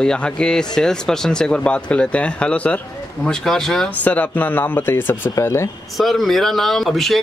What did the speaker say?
यहाँ के sales person से एक बार बात कर लेते हैं। Hello sir. नमस्कार सर। सर अपना नाम बताइए सबसे पहले। सर मेरा नाम अभिषेक।